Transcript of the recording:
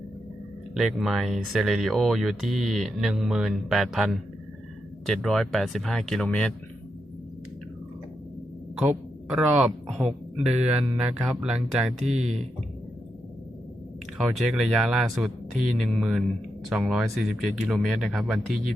เลขไมล์เซเลริโออยู่ที่ 18,785 กิโลเมตร ครบรอบ 6 เดือนนะครับ หลังจากที่ เขาเช็คระยะล่าสุดที่ 1247 กิโลเมตรนะครับ วันที่